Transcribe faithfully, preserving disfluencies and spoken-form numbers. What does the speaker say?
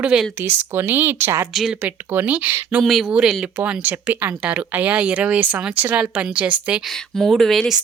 వేలు తీసుకొని ఛార్జీలు పెట్టుకొని నువ్వు మీ ఊరు వెళ్ళిపో అని చెప్పి అంటారు. అయ్యా, ఇరవై సంవత్సరాలు పనిచేస్తే మూడు వేలు.